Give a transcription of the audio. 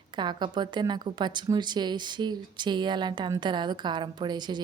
కాకపోతే నాకు పచ్చిమిర్చి వేసి చేయాలంటే అంత రాదు, కారం పొడి వేసి.